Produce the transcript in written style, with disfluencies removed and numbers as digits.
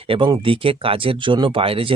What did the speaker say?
এবং দিকে কাজের জন্য বাইরে।